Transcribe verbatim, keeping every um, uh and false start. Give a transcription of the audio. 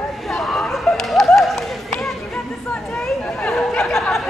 Dad, you got this on tape?